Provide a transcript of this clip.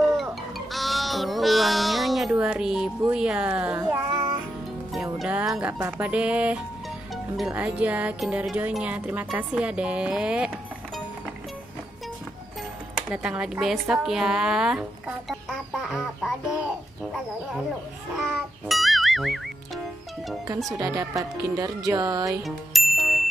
Oh, uangnya hanya 2.000 ya. Iya. Ya udah, nggak apa-apa deh. Ambil aja Kinder Joy-nya. Terima kasih ya, Dek. Datang lagi besok ya. Kakak apa-apa deh, balonnya rusak. Kan sudah dapat Kinder Joy.